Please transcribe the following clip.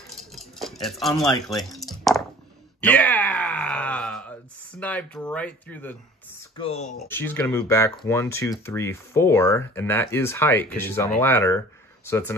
It's unlikely. Yeah! Sniped right through the skull. She's going to move back 1, 2, 3, 4, and that is height because she's on the ladder. So that's an